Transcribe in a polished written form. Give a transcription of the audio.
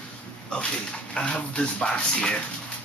Okay, I have this box here.